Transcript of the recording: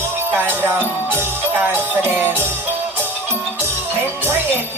การรำการแสดง เป็นพระเอก